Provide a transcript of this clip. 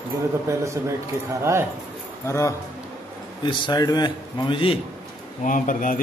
इधर तो पहले से बैठ के खा रहा है। और इस साइड में मम्मी जी, वहाँ पर दादी।